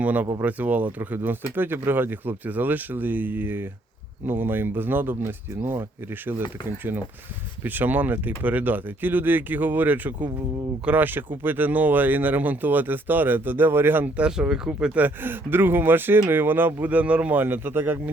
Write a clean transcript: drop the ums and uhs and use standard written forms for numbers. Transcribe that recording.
Вона попрацювала трохи в 95-й бригаді, хлопці залишили її, ну, вона їм без надобності, ну, і вирішили таким чином підшаманити і передати. Ті люди, які говорять, що краще купити нове і не ремонтувати старе, то де варіант те, що ви купите другу машину і вона буде нормальна. То так як мені.